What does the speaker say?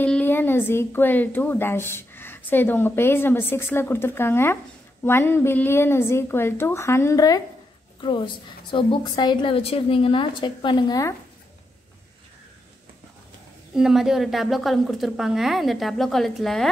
Billion is equal to dash. So இது உங்கள் page number 6ல் கொடுத்துருக்காங்க. 1 billion is equal to 100 crores. So book சைடில் வச்சுருந்தீங்கன்னா செக் பண்ணுங்கள். இந்த மாதிரி ஒரு டேப்லோ காலம் கொடுத்துருப்பாங்க. இந்த டேப்லோ காலத்தில்.